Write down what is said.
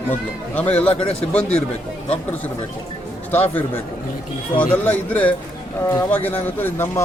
ಮೊದಲು. ಆಮೇಲೆ ಎಲ್ಲ ಕಡೆ ಸಿಬ್ಬಂದಿ ಇರಬೇಕು, ಡಾಕ್ಟರ್ಸ್ ಇರಬೇಕು, ಸ್ಟಾಫ್ ಇರಬೇಕು. ಸೊ ಅದೆಲ್ಲ ಇದ್ದರೆ ಅವಾಗ ಏನಾಗುತ್ತೆ, ನಮ್ಮ.